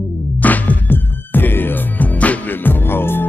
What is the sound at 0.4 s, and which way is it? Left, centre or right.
Music, left.